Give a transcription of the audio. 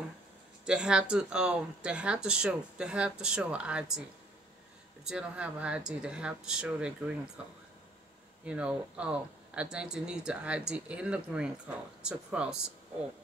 They have to show an ID. If they don't have an ID, they have to show their green card. You know, I think they need the ID and the green card to cross over.